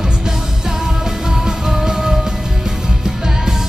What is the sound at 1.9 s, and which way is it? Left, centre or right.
Music, centre.